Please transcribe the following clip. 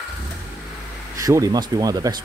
Surely must be one of the best